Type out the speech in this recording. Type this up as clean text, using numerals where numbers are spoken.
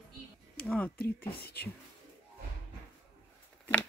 А, 3000.